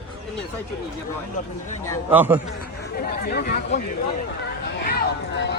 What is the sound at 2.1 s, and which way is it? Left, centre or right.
Speech, centre.